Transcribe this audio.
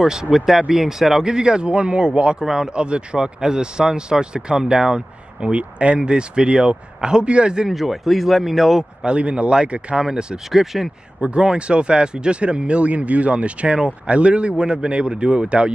Course, with that being said, I'll give you guys one more walk around of the truck as the sun starts to come down and we end this video. I hope you guys did enjoy. Please let me know by leaving a like, a comment, a subscription. We're growing so fast. We just hit 1 million views on this channel. I literally wouldn't have been able to do it without you.